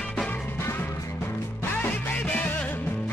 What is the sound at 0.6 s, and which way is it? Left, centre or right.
Music, left.